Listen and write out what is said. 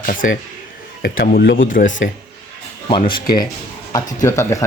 কাছে একটা মূল্যবোধ রয়েছে, মানুষকে আতিথেয়তা দেখানো।